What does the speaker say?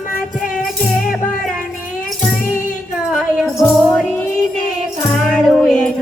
છે ઢેબરને દહીં ગય ગોરીને કાળું.